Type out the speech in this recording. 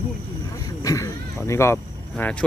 ตอนนี้ก็มาช่วย